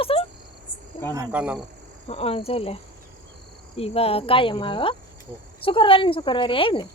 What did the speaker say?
કાનાનો. હા, જોઈ લે, ઈ કાયમ આવે હો. શુક્રવારે ને શુક્રવારે આવી ને.